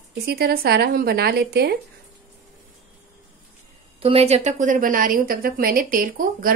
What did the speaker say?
इसी तरह सारा हम बना लेते हैं। तो मैं जब तक उधर बना रही हूँ तब तक मैंने तेल को गर्म।